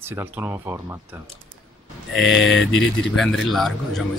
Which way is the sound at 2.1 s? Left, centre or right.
Left.